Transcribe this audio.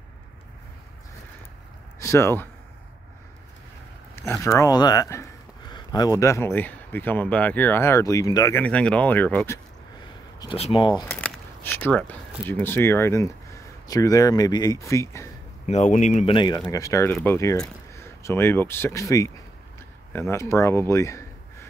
So, after all that, I will definitely be coming back here. I hardly even dug anything at all here, folks. Just a small strip, as you can see right in through there, maybe 8 feet. No, it wouldn't even have been 8. I think I started about here. So maybe about 6 feet. And that's probably